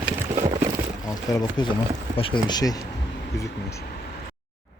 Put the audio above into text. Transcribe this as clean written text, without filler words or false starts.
Altlara bakıyoruz ama başka da bir şey gözükmüyor.